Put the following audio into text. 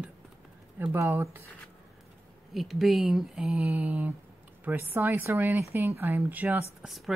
About it being precise or anything. I'm just